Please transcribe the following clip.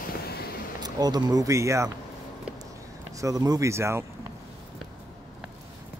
Oh, the movie, yeah. So the movie's out.